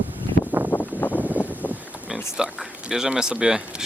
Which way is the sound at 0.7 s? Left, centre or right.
Left.